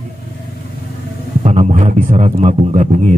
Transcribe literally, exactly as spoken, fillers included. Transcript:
Pana muhabi saragu mabung gabungi.